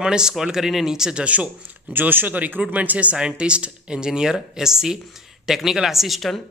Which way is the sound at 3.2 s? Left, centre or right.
Centre.